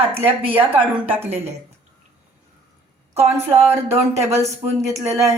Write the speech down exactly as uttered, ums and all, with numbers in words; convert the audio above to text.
आतल्या बिया काढून टाकलेल्या आहेत. कॉर्नफ्लॉवर दोन टेबलस्पून घेतलेला आहे.